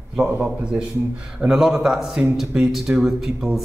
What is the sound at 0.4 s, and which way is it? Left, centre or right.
A woman's voice, centre.